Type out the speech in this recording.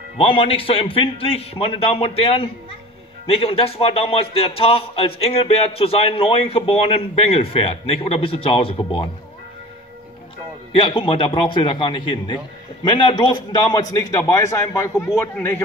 War man nicht so empfindlich, meine Damen und Herren? Nicht? Und das war damals der Tag, als Engelbert zu seinen neuen geborenen Bengel fährt. Nicht? Oder bist du zu Hause geboren? Ja, guck mal, da brauchst du da gar nicht hin. Nicht? Männer durften damals nicht dabei sein bei Geburten. Nicht?